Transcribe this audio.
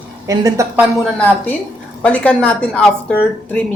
And then takpan muna natin. Balikan natin after 3 minutes.